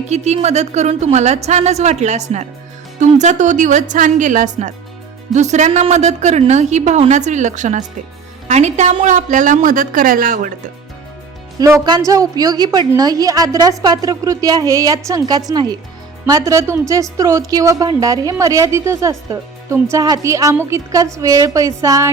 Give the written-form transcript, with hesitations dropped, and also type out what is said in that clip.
की ती मदत करून तुम्हाला छानच वाटलं असणार. तुमचा तो दिवस छान गेला असणार. दुसऱ्यांना मदत करणं ही भावनाच विलक्षण असते आणि त्यामुळं आपल्याला मदत करायला आवडतं. लोकांच्या उपयोगी पडणं ही आदरास पात्र कृती आहे, यात शंकाच नाही. मात्र तुमचे स्रोत किंवा भांडार हे मर्यादितच असतं. तुमच्या हाती अमुक इतकाच वेळ, पैसा.